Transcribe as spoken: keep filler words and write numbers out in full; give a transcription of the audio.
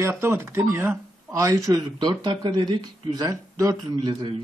Atlamadık değil mi ya? A'yı çözdük. dört dakika dedik. Güzel. dört yüz mililitre.